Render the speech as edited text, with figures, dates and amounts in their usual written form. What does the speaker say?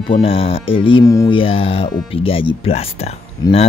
Na elimu ya upigaji plasta na.